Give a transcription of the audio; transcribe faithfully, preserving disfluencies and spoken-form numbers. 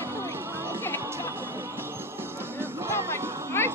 Three. Okay. Oh my.